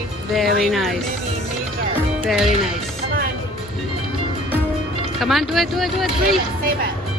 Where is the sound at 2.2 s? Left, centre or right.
Centre.